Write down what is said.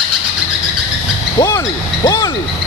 Pull! Pull!